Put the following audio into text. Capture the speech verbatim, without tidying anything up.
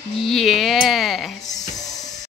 Yes.